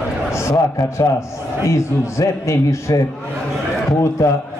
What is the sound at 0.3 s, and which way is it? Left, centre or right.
A man's voice, left.